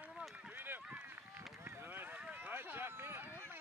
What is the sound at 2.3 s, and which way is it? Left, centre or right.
Run, right.